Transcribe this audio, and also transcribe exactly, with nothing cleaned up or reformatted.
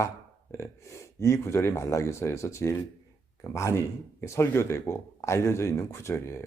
이 구절이 말라기서에서 제일 많이 설교되고 알려져 있는 구절이에요.